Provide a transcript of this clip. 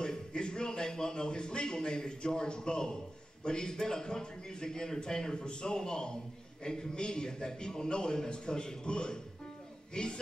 His real name, well, no, his legal name is George Bowe, but he's been a country music entertainer for so long and comedian that people know him as Cousin Pud. He